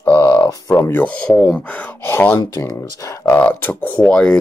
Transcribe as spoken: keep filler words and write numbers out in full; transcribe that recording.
uh, from your home hauntings uh, to quiet.